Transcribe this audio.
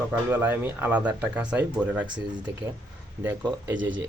সকালবেলায় আমি আলাদা একটা কাঁচাই ভরে রাখছি। এই দেখো, এই যে।